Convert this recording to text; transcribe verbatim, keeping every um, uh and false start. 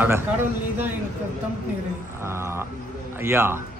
கடவுள் நீ தான் எனக்கு தம்புங்கிறேன். ஐயா.